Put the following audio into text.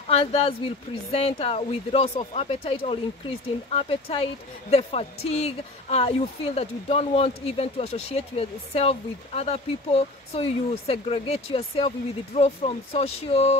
Others will present with loss of appetite or increased in appetite, the fatigue. You feel that you don't want even to associate yourself with other people, so you segregate yourself, you withdraw from social.